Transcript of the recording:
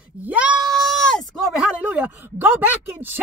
Yes, glory, hallelujah. Go back and check.